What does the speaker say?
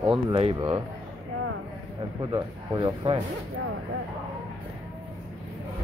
Own label. Yeah. And put for your friend. Yeah, that.